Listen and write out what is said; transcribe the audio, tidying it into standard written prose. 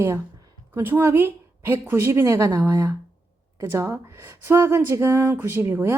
그럼 총합이 190인 애가 나와요. 그죠? 수학은 지금 90이고요.